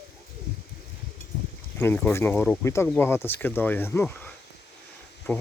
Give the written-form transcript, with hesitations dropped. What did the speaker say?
Він кожного року і так багато скидає. Ну,